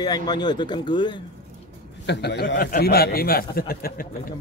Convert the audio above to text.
Anh bao nhiêu để tôi căn cứ đấy. Bí mật, bí mật.